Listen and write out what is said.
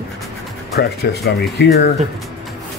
Crash test dummy here.